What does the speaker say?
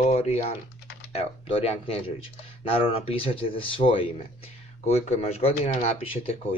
Dorijan, evo, Dorijan Knežević. Naravno, napisat ćete svoje ime. Koliko imaš godina, napišete koliko.